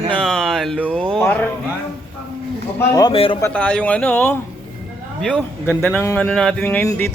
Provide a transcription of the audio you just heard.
Nalo. Oh, meron pa tayong ano, oh. View. Ganda ng ano natin ngayon dito.